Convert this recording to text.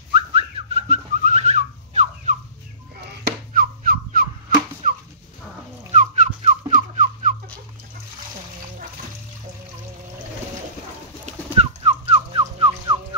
(no speech)